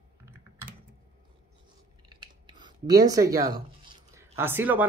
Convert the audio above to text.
Bien sellado. Así lo van